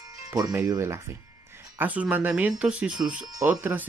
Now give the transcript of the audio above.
por medio de la fe. A sus mandamientos y sus otras